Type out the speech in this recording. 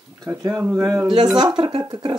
Хотя, ну, наверное, Для завтрака как раз.